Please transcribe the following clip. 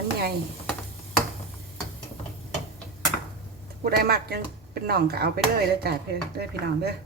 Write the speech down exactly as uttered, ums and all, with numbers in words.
มันใหญ่ ผู้ใดมักยังเป็นน่องก็เอาไปเลยแล้วจ้ะเด้อพี่น้องเด้อ